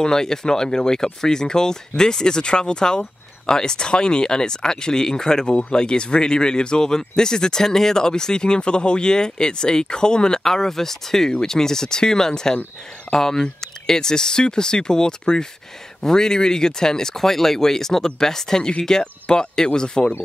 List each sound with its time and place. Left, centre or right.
0.0 s speech: centre